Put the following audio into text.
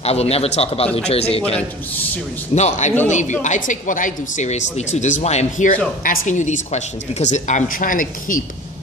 I will never talk about New Jersey again. I take what I do seriously. No, I believe you. I take what I do seriously too. This is why I'm here asking you these questions, because I'm trying to keep